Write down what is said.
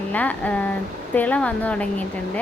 നല്ല തിള വന്നു തുടങ്ങിയിട്ടുണ്ട്.